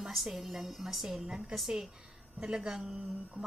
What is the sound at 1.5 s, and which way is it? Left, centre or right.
Speech, centre.